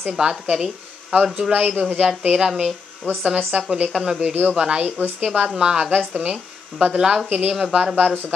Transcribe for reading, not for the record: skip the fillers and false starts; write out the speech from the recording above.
से बात करी और जुलाई 2013 में उस समस्या को लेकर मैं वीडियो बनाई। उसके बाद माह अगस्त में बदलाव के लिए मैं बार बार उस।